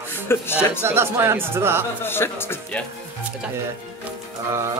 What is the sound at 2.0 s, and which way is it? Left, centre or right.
Speech, left.